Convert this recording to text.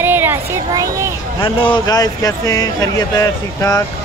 अरे राशिद भाई हैं। हेलो गाइस, कैसे हैं? खैरियत है, ठीक ठाक?